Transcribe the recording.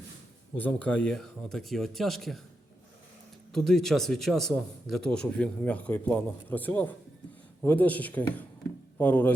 У замка є отакі оттяжки. Туди час від часу, для того, щоб він м'яко і плавно працював, ведешечкою пару разів.